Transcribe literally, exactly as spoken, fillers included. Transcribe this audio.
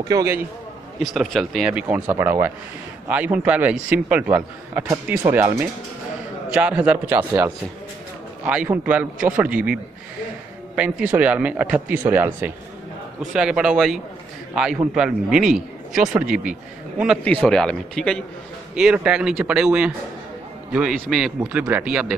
Okay हो गया जी। इस तरफ चलते हैं, अभी कौन सा पड़ा हुआ है? आईफोन ट्वेल्व है जी, सिंपल ट्वेल्व, अठतीस सौ रियाल में, चार हज़ार पचास रियाल से। आईफोन ट्वेल्व चौंसठ जी बी पैंतीस सौ रियाल में, अठतीस सौ रियाल से। उससे आगे पड़ा हुआ है जी iPhone twelve mini चौंसठ जी बी उनतीस सौ रियाल में, ठीक है जी। एयर टैग नीचे पड़े हुए हैं, जो इसमें एक मुख्तलिफ वैरायटी आप देख।